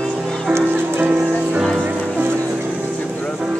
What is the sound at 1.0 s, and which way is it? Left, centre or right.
Music, right.